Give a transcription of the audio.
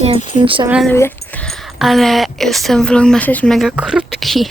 Nie wiem, czy nic tam rano widać, ale jestem vlogmas jest mega krótki.